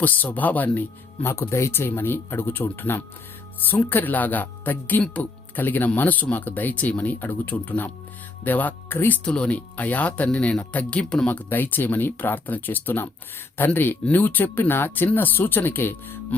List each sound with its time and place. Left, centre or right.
0.0 s speech: left
1.3 s speech: left
9.2 s speech: centre
11.3 s speech: left